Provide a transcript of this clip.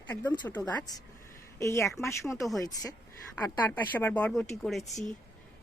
একদম ছোট গাছ, এই এক মাস মতো হয়েছে। আর তার পাশে আবার বরবটি করেছি।